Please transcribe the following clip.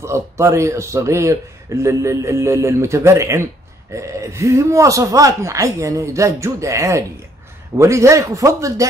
الطري الصغير المتبرعم في مواصفات معينة ذات جودة عالية، ولذلك أفضل.